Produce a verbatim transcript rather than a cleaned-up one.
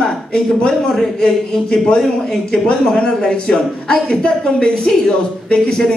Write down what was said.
En que podemos, en que podemos, en que podemos ganar la elección. Hay que estar convencidos de que es el